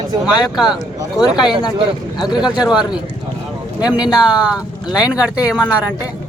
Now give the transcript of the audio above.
మా యొక్క కోరిక ఏంటంటే అగ్రికల్చర్ వారిని మేము నిన్న లైన్ కడితే ఏమన్నారంటే.